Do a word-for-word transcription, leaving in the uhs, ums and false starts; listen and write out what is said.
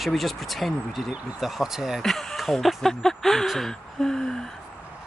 Should we just pretend we did it with the hot air cold thing routine?